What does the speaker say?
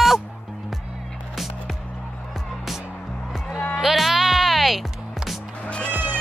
Good eye.